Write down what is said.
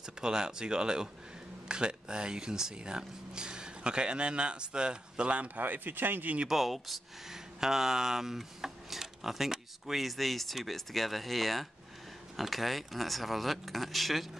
To pull out, so you got a little clip there, you can see that. Okay, and then that's the lamp out. If you're changing your bulbs, I think you squeeze these two bits together here. Okay, let's have a look. That should.